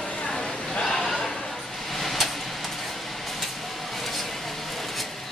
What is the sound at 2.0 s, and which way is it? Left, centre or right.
Vehicle, centre.